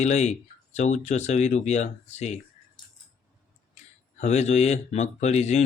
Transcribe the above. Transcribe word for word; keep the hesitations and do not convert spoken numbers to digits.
લઈ ચૌદસો છવ્વીસ રૂપિયા છે. હવે જોઈએ મગફળી ઝીણી.